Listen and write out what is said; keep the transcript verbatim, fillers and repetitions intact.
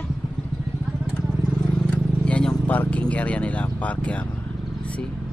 Yan yung parking area nila, parker. See?